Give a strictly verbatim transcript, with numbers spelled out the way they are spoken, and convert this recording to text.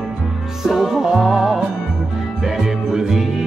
So hard that it was easy.